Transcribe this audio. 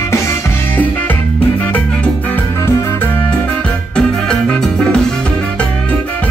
(no speech)